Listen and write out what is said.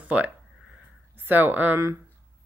Foot. So,